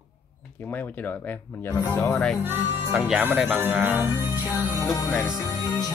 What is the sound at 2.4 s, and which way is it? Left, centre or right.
Speech, right.